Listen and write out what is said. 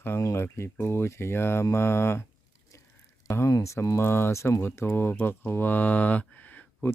Saṅghaṃ abhipūjayāma. Arahaṃ sammāsambuddho bhagavā.